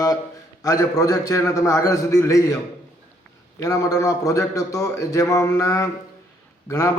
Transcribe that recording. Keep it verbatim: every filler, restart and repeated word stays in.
આ જે પ્રોજેક્ટ છે એને તમે આગળ સુધી લઈ જાઓ. એના માટેનો આ પ્રોજેક્ટ હતો, જેમાં અમને ઘણા.